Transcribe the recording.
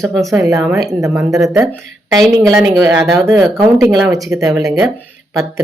டிஸ்டர்பன்ஸும் இல்லாமல் இந்த மந்திரத்தை டைமிங்கெல்லாம் நீங்கள் அதாவது கவுண்டிங்கெல்லாம் வச்சுக்க தேவையில்லைங்க. 10